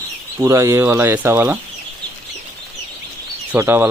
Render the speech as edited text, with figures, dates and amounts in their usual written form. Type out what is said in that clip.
पूरा ये वाला ऐसा वाला छोटा वाला।